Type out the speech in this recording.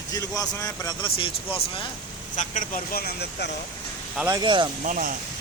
బ్రిడ్జీల కోసమే, ప్రజల స్వేచ్ఛ కోసమే చక్కటి పరిపాలన అందిస్తారు. అలాగే మన